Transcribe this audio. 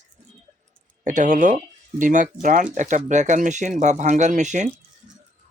এটা হলো ডিমাক ব্র্যান্ড একটা ব্রেকার মেশিন বা ভাঙ্গার মেশিন।